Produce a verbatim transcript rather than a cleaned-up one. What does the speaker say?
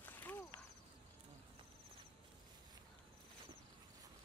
Ooh.